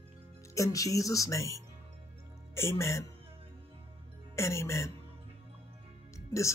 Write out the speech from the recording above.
In Jesus' name, amen and amen. This